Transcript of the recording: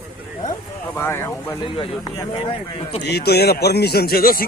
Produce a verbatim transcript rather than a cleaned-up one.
ભાઈ, આ મોબાઈલ લઈ લેજો. ઈ તો એને પરમિશન છે જો.